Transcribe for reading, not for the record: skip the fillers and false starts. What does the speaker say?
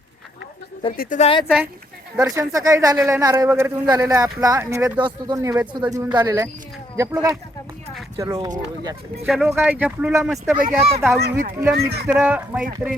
तर तिथं जायचं आहे. दर्शन सकाळी झालेलं आहे, नारळ वगैरे देऊन झालेला आहे, आपला नैवेद्य असतो तो नैवेद्य सुद्धा देऊन झालेला आहे. झपलू काय? चलो. चलो काय, झपलूला मस्तपैकी आता दहावीतलं मित्र मैत्रिणी.